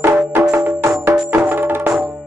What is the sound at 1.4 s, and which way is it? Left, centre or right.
Music, right.